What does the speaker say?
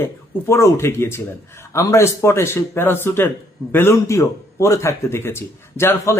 উপরে উঠে গিয়েছিলেন। আমরা স্পটে সেই প্যারাশুটের বেলুনটিও পড়ে থাকতে দেখেছি, যার ফলে।